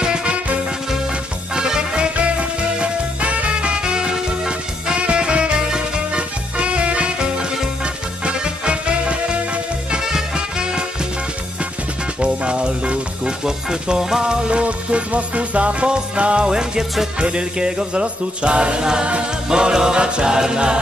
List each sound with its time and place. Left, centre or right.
0.0 s music: right
1.5 s music: centre
2.8 s music: right
12.2 s music: right
13.4 s music: centre